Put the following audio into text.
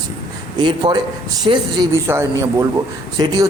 এরপরে শেষ যে বিষয় নিয়ে বলবো সেটি।